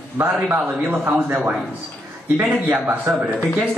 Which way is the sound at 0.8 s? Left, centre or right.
Right.